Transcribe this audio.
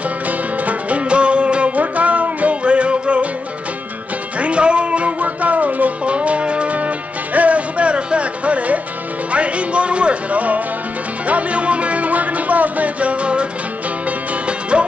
Ain't gonna work on no railroad, ain't gonna work on no farm. As a matter of fact, honey, I ain't gonna work at all. Got me a woman working in the boss man's yard.